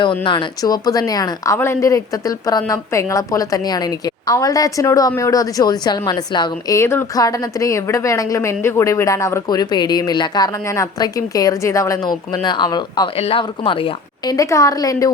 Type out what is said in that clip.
ഒന്നാണ്, ചുവപ്പ് തന്നെയാണ്. അവൾ എന്റെ രക്തത്തിൽ പിറന്ന പെങ്ങളെപ്പോലെ തന്നെയാണ് എനിക്ക്. അവളുടെ അച്ഛനോടും അമ്മയോടും അത് ചോദിച്ചാൽ മനസ്സിലാകും. ഏത് ഉദ്ഘാടനത്തിന് എവിടെ വേണമെങ്കിലും എന്റെ കൂടെ വിടാൻ അവർക്ക് ഒരു പേടിയുമില്ല. കാരണം ഞാൻ അത്രയ്ക്കും കെയർ ചെയ്ത് അവളെ നോക്കുമെന്ന് അവൾ എല്ലാവർക്കും അറിയാം. എന്റെ കാറിൽ എന്റെ.